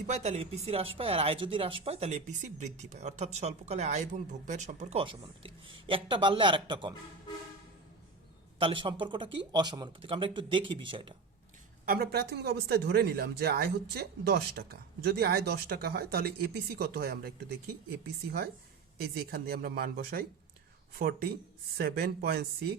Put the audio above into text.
পায় তাহলে এপিসি হ্রাস পায়, আর আয় যদি হ্রাস পায় তাহলে এপিসি বৃদ্ধি পায়। অর্থাৎ স্বল্পকালে আয় এবং ভোগ ব্যয়ের সম্পর্ক অসমানুপাতিক, একটা বাড়লে আর একটা কমে, তাহলে সম্পর্কটা কি অসমানুপাতিক। আমরা একটু দেখি বিষয়টা। আমরা প্রাথমিক অবস্থায় ধরে নিলাম যে আয় হচ্ছে 10 টাকা। যদি আয় 10 টাকা হয় তাহলে এপিসি কত হয় আমরা একটু দেখি। এপিসি হয়, এই যে এখান দিয়ে আমরা মান বসাই 47.6।